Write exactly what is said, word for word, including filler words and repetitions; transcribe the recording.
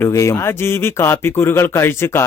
ആ ജീവി കാപ്പിക്കുരുകൾ കഴിച്ച്.